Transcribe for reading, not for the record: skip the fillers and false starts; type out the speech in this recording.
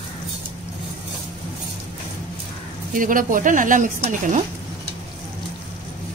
இது கூட போட்டு நல்லா மிக்ஸ் பண்ணிக்கணும்.